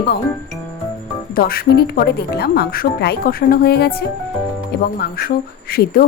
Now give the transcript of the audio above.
এবং 10 মিনিট পরে দেখলাম মাংস প্রায় কষানো হয়ে গেছে এবং মাংস সিদ্ধ।